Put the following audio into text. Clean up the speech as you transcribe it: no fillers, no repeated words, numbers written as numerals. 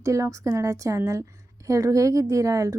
Vlogs Kannada channel. ಎಲ್ಲರೂ ಹೇಗಿದ್ದೀರಾ? ಎಲ್ಲರೂ?